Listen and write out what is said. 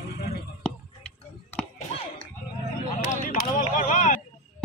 ভালো বল কর ভাই।